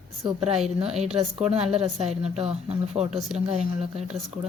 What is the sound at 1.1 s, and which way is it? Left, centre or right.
Speech, right.